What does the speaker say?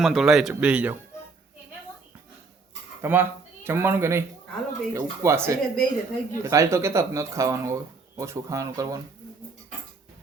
તો લાઈ બેસી જાવ. તમારે જમવાનું કે નહીં? હાલો. કે ઉપવાસ છે? બે થઈ ગયું. કાલે તો કહેતા જ નથી ખાવાનું, હોય ઓછું ખાવાનું કરવાનું.